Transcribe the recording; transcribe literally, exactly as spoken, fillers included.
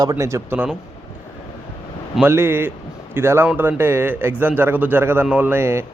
కాబట్టి నేను చెప్తున్నాను. మళ్ళీ ఇది ఎలా ఉంటుందంటే, ఎగ్జామ్ జరగదు జరగదు అన్న వాళ్ళని.